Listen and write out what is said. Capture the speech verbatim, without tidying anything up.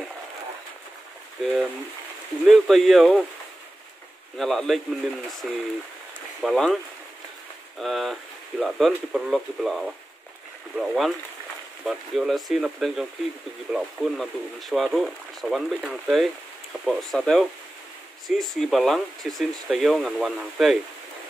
Ke uneu tayo ngalak lek menin si balang uh, kila don ki perlok ki bela ki bela wan bat yo la si na pedang jong pi ki ki bela pun na tu menswaru sawan be hang tei hapo sadau si si balang cisin sitayo ngan wan hang tei.